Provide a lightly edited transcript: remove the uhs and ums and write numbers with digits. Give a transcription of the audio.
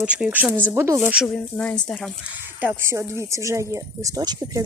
Якщо не забуду, лишу на інстаграм. Так, все, дивіться, вже є листочки.